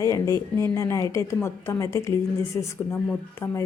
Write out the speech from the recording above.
అండి, నిన్న నైట్ అయితే మొత్తం అయితే క్లీన్ చేసేసుకున్నాం. మొత్తం.